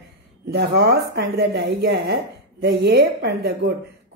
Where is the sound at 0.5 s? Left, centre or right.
Right.